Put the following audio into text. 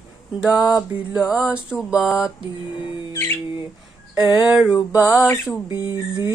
Dabila subati, eruba subili.